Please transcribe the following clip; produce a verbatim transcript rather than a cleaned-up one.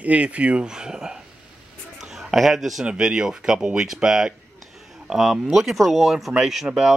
If you've, I had this in a video a couple weeks back. Um, looking for a little information about.